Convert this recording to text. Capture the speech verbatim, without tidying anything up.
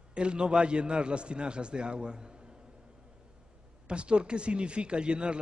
Él no va a llenar las tinajas de agua. Pastor, ¿qué significa llenar